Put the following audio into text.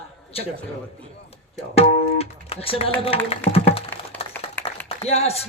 चक्रवर्ती. लक्षात आलं का? बोल या.